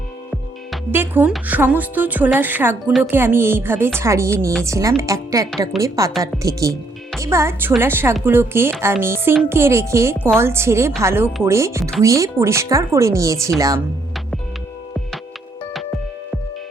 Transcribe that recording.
দেখুন, সমস্ত ছোলার শাকগুলোকে আমি এইভাবে ছাড়িয়ে নিয়েছিলাম একটা একটা করে পাতার থেকে। এবার ছোলার শাকগুলোকে আমি সিঙ্কে রেখে কল ছেড়ে ভালো করে ধুয়ে পরিষ্কার করে নিয়েছিলাম।